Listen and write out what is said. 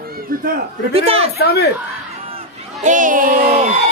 Опита! Сами! Е!